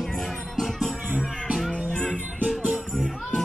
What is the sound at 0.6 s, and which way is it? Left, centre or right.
Music, centre.